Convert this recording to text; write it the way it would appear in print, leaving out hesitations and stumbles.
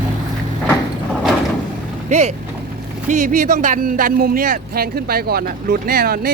พี่ต้องดันมุมเนี้ยแทงขึ้นไปก่อนอะหลุดแน่นอนนี่